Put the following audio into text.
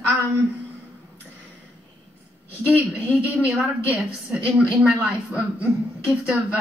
He gave me a lot of gifts in my life. A gift of